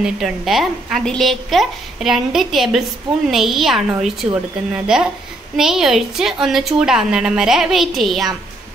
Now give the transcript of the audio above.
വന്നിട്ടുണ്ട്. അതിലേക്ക് 2 table spoon നെയ്യാണ് ഒഴിച്ചു കൊടുക്കുന്നത്. നെയ്യ് ഒഴിച്ച് ഒന്ന് ചൂടാവുന്നിടം വരെ വെയിറ്റ് ചെയ്യാം.